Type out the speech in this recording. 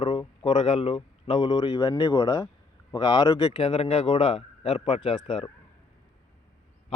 కూరగల్లు, నవులూరు ఇవన్నీ కూడా ఒక ఆరోగ్య కేంద్రంగా కూడా ఏర్పాటు చేస్తారు.